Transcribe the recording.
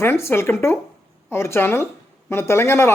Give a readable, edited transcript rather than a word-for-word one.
Friends, welcome to our channel. మన తెలంగాణ.